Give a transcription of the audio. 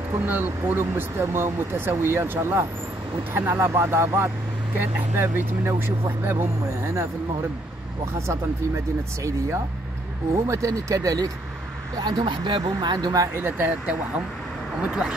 تكون القلوب متساوية ان شاء الله، وتحن على بعضها بعض. كان أحباب يتمنوا يشوفوا احبابهم هنا في المغرب وخاصة في مدينة السعيديه، وهما تاني كذلك عندهم احبابهم، عندهم عائلة تاعهم ومتوحشين.